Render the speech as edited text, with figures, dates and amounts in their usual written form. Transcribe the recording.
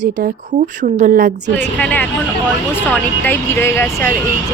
যেটা খুব সুন্দর লাগছে। তো এখানে এখন অলমোস্ট অনেকটাই ভিড় হয়ে গেছে। আর এই যে।